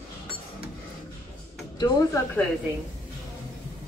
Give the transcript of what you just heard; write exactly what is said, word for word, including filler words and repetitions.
Doors are closing.